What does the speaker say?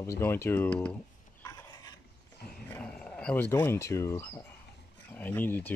I needed to.